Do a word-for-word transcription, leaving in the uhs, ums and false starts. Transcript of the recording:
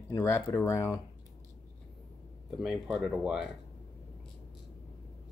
And wrap it around the main part of the wire.